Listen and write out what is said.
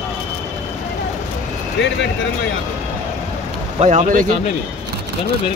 Wait wait करण भाई यहाँ पे। भाई यहाँ पे देखिए। सामने भी। करण भाई।